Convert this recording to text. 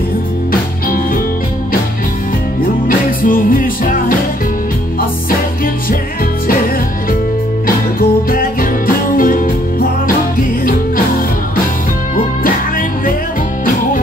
It makes me wish I had a second chance, yeah, to go back and do it all again. But that ain't never gonna.